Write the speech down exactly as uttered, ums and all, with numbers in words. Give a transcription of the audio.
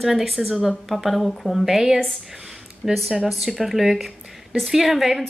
Zodat papa er ook gewoon bij is. Dus uh, dat is super leuk. Dus vier en vijfentwintig.